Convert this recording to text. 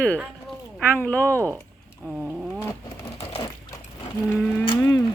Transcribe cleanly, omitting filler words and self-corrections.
อั้งโล่ อ๋อ